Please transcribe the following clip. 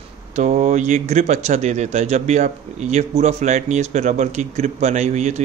तो ये ग्रिप अच्छा दे देता है। जब भी आप, ये पूरा फ्लैट नहीं है, इस पर रबर की ग्रिप बनाई हुई है, तो।